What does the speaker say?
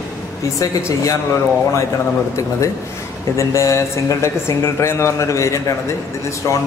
പിസയൊക്കെ ചെയ്യാനുള്ള ഒരു ഓവണായിട്ടാണ് നമ്മൾ എടുത്തിരിക്കുന്നത്. ഇതിന്റെ single deck single tray എന്ന് പറഞ്ഞൊരു വേരിയന്റാണിത്. ഇതിൽ സ്റ്റോൺ